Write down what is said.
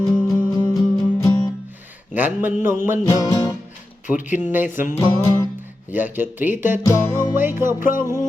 งานมันนงมันโน พูดขึ้นในสมอง อยากจะตรีแต่จองเอาไว้ครอบครองหั